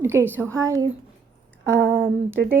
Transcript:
Okay, so hi. Today